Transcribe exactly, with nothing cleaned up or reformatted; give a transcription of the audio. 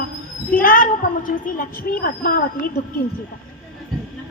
శిలారూపము చూసి లక్ష్మీ పద్మావతి దుఃఖించుట.